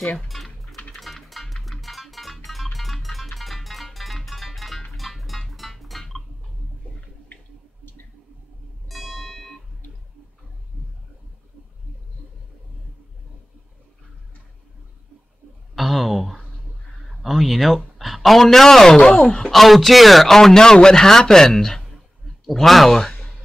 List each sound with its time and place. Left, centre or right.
0.3 s typing: centre
0.9 s music: centre
8.8 s music: centre
15.7 s a sound: centre
17.2 s a man's voice: centre; by 19.5 s left
19.5 s a man's voice: centre